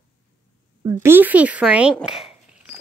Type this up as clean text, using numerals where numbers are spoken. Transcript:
Beefy Frank.